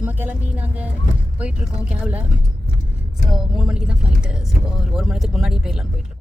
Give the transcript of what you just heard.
நம்ம கிளம்பி நாங்கள் போயிட்டுருக்கோம் கேபில். ஸோ 3 மணிக்கு தான் ஃப்ளைட்டு. ஸோ ஒரு மணி நேரத்துக்கு முன்னாடியே போயிடலான்னு போயிட்டுருக்கோம்.